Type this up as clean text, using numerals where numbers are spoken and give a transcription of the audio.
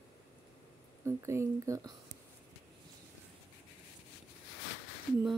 Nakahiga.